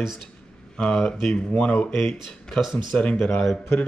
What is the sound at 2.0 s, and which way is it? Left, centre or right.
Speech, centre.